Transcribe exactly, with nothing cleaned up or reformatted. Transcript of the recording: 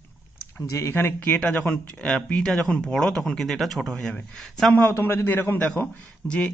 যে এখানে কেটা যখন, পিটা যখন বড়, তখন কিন্তু এটা ছোট হয়ে যাবে। সামহাও তোমরা যদি এরকম দেখো যে।